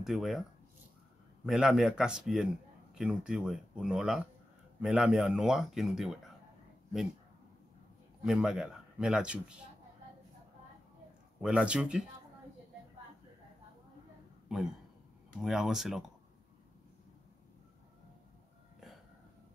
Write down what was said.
Te wè a. Men lamè Kaspiyèn ke nou te wè o nò la. Men lamè Nwa ke nou te wè a. Men ni. Menm bagay la. Men la Turquie. Wè la Turquie? Men ni. Mwen avanse l ankò.